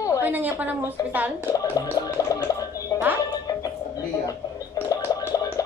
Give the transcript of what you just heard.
Apoy nangyari pa ng hospital? Ha? Leah.